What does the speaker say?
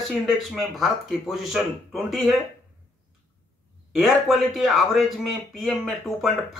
Index में भारत की position 20 है। Air quality average में पीएम में 2.5।